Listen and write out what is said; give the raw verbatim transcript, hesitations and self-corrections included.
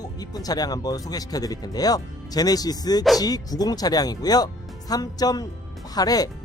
이쁜 차량 한번 소개시켜 드릴 텐데요. 제네시스 지 구십 차량이고요. 삼 점 팔에